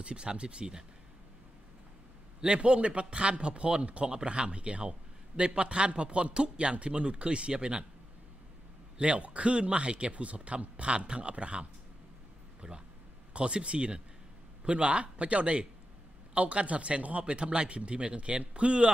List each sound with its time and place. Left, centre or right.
0.0 s a man's voice: right
2.4 s a man's voice: right
8.9 s a man's voice: right
12.6 s a man's voice: right